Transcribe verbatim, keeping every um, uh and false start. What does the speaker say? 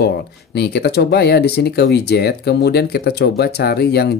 Nih, kita coba ya di sini ke widget, kemudian kita coba cari yang